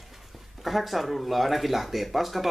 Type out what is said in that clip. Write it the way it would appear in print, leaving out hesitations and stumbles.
8 rullaa ainakin lähtee.